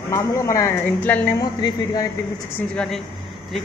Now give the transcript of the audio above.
మామూలుగా మన ఇంట్లోనేమో 3 ఫీట్ కానీ 3 ఫీట్ 6 ఇంచ్ కానీ 3.